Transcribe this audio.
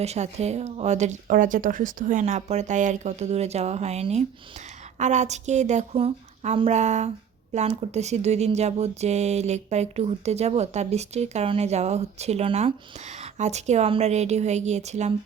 সাথে, ওরা যাতে অসুস্থ হয়ে না পড়ে তাই আর কি অত দূরে যাওয়া হয়নি। আর আজকে দেখো আমরা প্ল্যান করতেছি 2 দিন যাবত যে লেক পাড় একটু ঘুরতে যাব, তা বৃষ্টির কারণে যাওয়া হচ্ছিল না। আজকেও আমরা রেডি হয়ে গিয়েছিলাম।